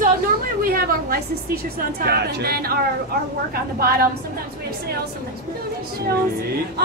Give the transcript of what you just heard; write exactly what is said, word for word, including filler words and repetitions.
So normally we have our licensed t-shirts on top Gotcha. And then our, our work on the bottom. Sometimes we have sales, sometimes we don't have sales. Sweet.